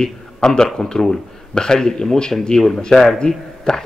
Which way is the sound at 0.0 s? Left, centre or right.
Centre.